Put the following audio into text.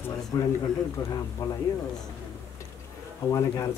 उहाँलाई बुढानीलकण्ठ गोर्खा बोलाइयो, उहाँलाई गाह्रो।